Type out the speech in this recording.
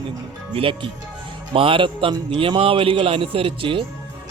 നിന്നും വിലക്കി. മാരത്തൺ നിയമാവലികൾ അനുസരിച്ച്.